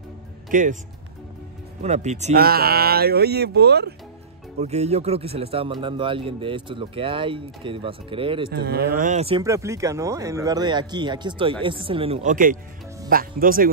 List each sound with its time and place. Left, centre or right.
0.5 s speech: right
1.8 s speech: right
4.6 s speech: right
8.5 s speech: right